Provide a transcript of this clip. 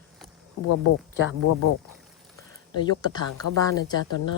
บัวบกจ้ะบัวบก เรายกกระถางเข้าบ้านนะจ๊ะตอนหน้า